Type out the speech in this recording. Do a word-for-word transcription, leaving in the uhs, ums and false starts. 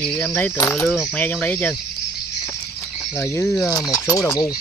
Thì em thấy tựa lưa hột me trong đây hết trơn. Rồi dưới một số đầu bu.